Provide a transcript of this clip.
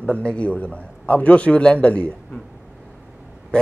डलने की योजना है। अब जो सीवर लाइन डली है,